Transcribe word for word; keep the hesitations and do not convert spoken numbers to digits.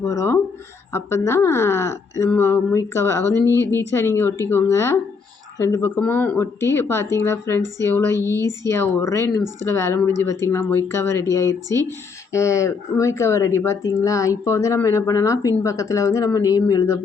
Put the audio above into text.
போகிறோம். அப்போ தான் நம்ம மொய்க்காவை கொஞ்சம் நீ நீட்டாக நீங்கள் ஒட்டிக்கோங்க. ரெண்டு பக்கமும் ஒட்டி பார்த்தீங்களா ஃப்ரெண்ட்ஸ், எவ்வளோ ஈஸியாக ஒரே நிமிஷத்தில் வேலை முடிஞ்சு பார்த்தீங்களா? மொய்க்காவை ரெடி ஆயிடுச்சு. மொய்க்காவை ரெடி பார்த்தீங்களா? இப்போ வந்து நம்ம என்ன பண்ணலாம், பின் பக்கத்தில் வந்து நம்ம நேம் எழுத.